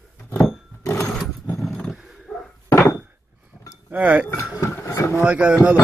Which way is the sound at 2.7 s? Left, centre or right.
Left.